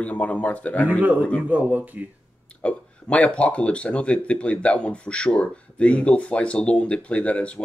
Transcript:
Amon Amarth that I don't even remember. You got lucky. My Apocalypse, I know that they played that one for sure. The Eagle Flies Alone, they played that as well.